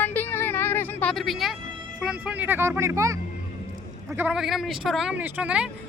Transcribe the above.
வண்டிங்களை inauguration பார்த்துருப்பீங்க. Full and full நீட்டாக cover பண்ணியிருப்போம். அதுக்கப்புறம் பார்த்தீங்கன்னா மினிஸ்டர் வருவாங்க. மினிஸ்டர் வந்தோடனே.